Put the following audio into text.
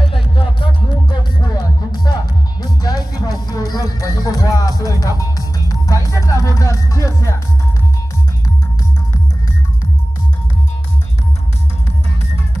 Dành cho các vũ công của chúng ta những trái tim hồng yêu thương và những bông hoa tươi thắm. Và ít nhất là một lần chia sẻ.